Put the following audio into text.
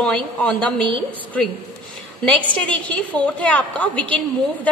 Drawing on the main screen. Next है देखिए, fourth है आपका we can move the